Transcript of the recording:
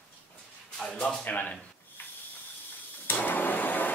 I love M&M.